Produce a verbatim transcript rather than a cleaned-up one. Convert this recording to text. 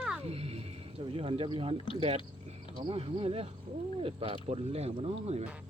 จะไปอยู่หันจะไปอยู่หันแดดเข้ามาเข้ามาแล้วโอ้ยป่าปนแรงมาเนาะนี่แม่